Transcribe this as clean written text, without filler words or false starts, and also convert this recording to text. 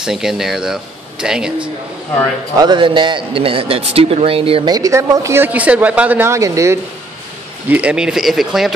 Sink in there though. Dang it. All right. Other than that, that stupid reindeer, maybe that monkey, like you said, right by the noggin, dude. I mean, if it clamped